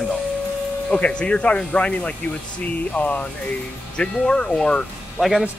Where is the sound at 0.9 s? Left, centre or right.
Left.